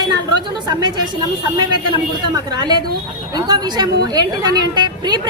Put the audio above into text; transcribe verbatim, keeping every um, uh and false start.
నాలుగు రోజులు సమ్మె చేసినాము. సమ్మె వేతనం కూడా మాకు రాలేదు. ఇంకో విషయము ఏంటిదని అంటే ప్రీ.